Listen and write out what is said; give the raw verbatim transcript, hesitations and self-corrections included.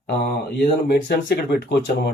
ఏదైనా మెడిసిన్స్ ఇక్కడ పెట్టుకోవచ్చు అనమాట.